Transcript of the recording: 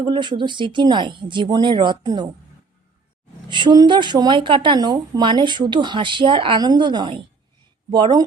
এগুলো শুধু স্মৃতি নয়, জীবনের রত্ন। সুন্দর সময় কাটানো মানে শুধু হাসি আর আনন্দ নয়, বরং।